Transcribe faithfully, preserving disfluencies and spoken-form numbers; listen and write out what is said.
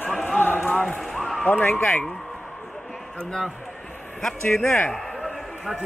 Con này anh Cảnh. H chín này.